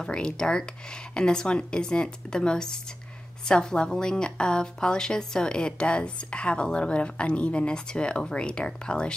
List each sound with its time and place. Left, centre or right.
0.0 s a woman's voice: centre